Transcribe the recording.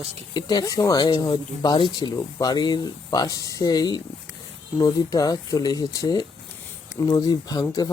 এটা এক সময় বাড়ি ছিল, বাড়ির পাশেই নদীটা চলে এসেছে। নদী ভাঙতে।